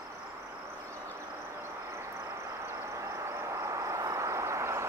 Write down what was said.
(no speech)